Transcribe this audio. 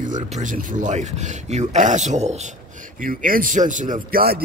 You go to prison for life. You assholes. You insensitive goddamn.